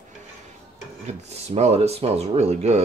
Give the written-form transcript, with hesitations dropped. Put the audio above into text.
You can smell it. It smells really good.